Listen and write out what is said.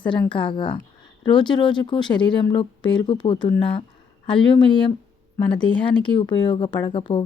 అవసరం కాగా, రోజురోజుకు శరీరంలో పేరుకుపోతున్న అల్యూమినియం మన దేహానికి ఉపయోగపడకపోగా.